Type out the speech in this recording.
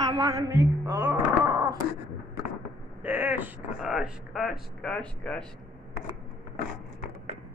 I want to make, oh, gosh, gosh, gosh, gosh, gosh.